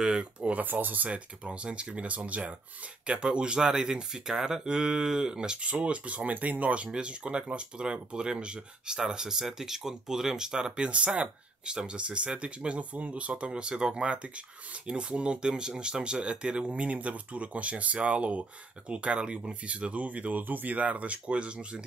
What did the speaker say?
Ou da falsa cética, pronto, sem discriminação de género. Que é para ajudar a identificar nas pessoas, principalmente em nós mesmos, quando é que nós poderemos estar a ser céticos, quando poderemos estar a pensar que estamos a ser céticos, mas no fundo só estamos a ser dogmáticos e no fundo não estamos a ter o mínimo de abertura consciencial ou a colocar ali o benefício da dúvida ou a duvidar das coisas no sentido